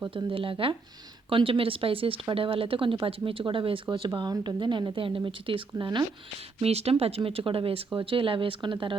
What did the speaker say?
సరిపోతుంది. ఇలాగా కొంచెం మీరు స్పైసీ ఇష్టపడే వాళ్ళైతే కొంచెం పచ్చిమిర్చి కూడా వేసుకోవచ్చు, బాగుంటుంది. నేనైతే ఎండుమిర్చి తీసుకున్నాను, మీ ఇష్టం పచ్చిమిర్చి కూడా వేసుకోవచ్చు. ఇలా వేసుకున్న తర్వాత.